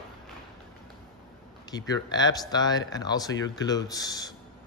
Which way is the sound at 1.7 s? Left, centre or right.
Centre.